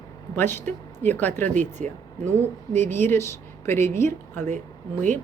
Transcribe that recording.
Бачите, яка традиція? Ну, не віриш, перевір, але ми.